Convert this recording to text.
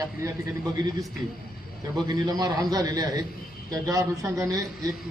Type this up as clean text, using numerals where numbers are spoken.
आपली या ठिकाणी भगिनी दिसते, त्या भगिनीला मारहाण झालेली आहे. त्याच्या अनुषंगाने एक.